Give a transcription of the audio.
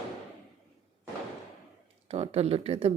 Total look అయితే.